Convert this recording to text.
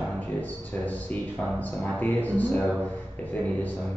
Challenges to seed fund some ideas. So if they needed some